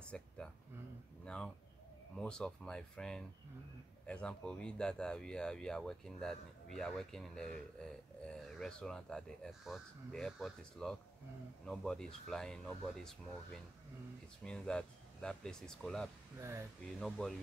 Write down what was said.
Sector. Now, most of my friends, example, we are working in the restaurant at the airport. The airport is locked. Nobody is flying. Nobody is moving. It means that that place is collapsed. Nobody.